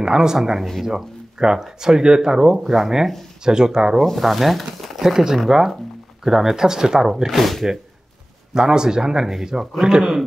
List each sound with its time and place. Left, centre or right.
0.0 s speech: centre
0.4 s speech: centre
2.5 s speech: centre
3.4 s speech: centre
4.0 s speech: centre
8.5 s speech: centre